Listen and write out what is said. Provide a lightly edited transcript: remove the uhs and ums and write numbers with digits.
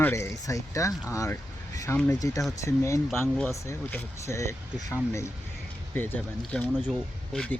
এই সাইডটা। আর সামনে যেটা হচ্ছে মেইন বাংলো আছে, ওইটা হচ্ছে একটু সামনেই পেয়ে যাবেন। যেমন ওই যে ওই দিক।